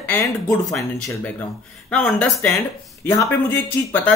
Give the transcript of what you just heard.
And good financial background. Now understand, यहां पे मुझे एक चीज पता